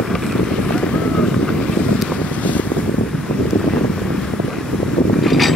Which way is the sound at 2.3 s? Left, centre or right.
Left.